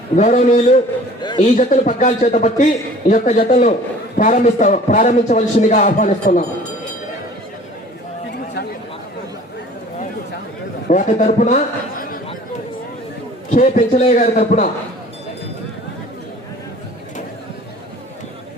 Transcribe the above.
గౌరవనీయులు ఈ జతను పగ్గాల చేత పట్టి ఈ యొక్క జతను ప్రారంభించవలసిందిగా ఆహ్వానిస్తున్నాం. వారి తరపున కె పెంచలయ్య గారి తరపున.